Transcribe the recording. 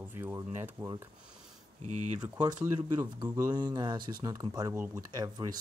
Of your network. It requires a little bit of googling as it's not compatible with every